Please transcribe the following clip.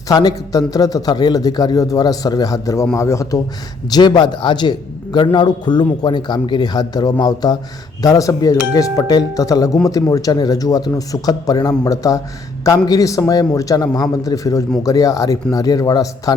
સ્થાનિક તંત્ર તથા રેલ અધિકારીઓ દ્વારા સર્વે હાથ ધરવામાં આવ્યો હતો. જે બાદ આજે ગરનાળું ખુલ્લું મૂકવાની કામગીરી હાથ ધરવામાં આવતા ધારાસભ્ય યોગેશ પટેલ તથા લઘુમતી મોરચાની રજૂઆતનું સુખદ પરિણામ મળતા કામગીરી સમયે મોરચાના મહામંત્રી ફિરોજ મોગરિયા, આરીફ નારિયેળવાળા, સ્થાનિક